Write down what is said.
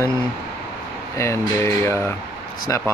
And a snap-on.